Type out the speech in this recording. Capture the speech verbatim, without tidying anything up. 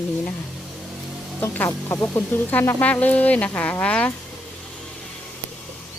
นี้นะคะ ต้องขอบขอบพระคุณทุกท่านมาก ๆ เลยนะคะ